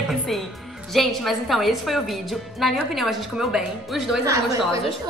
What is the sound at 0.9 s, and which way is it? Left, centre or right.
A woman's voice, centre.